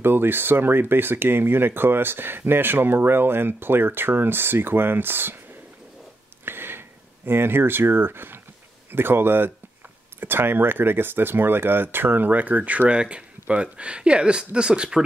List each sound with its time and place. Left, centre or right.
0.0 s speech: right
6.4 s a sound: right
7.2 s speech: right; by 15.0 s centre